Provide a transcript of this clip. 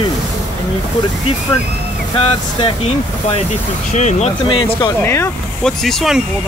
And you put a different card stack in to play a different tune. Like the man's got now. What's this one?